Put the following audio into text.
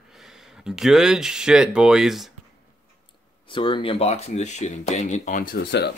Good shit, boys. So we're gonna be unboxing this shit and getting it onto the setup.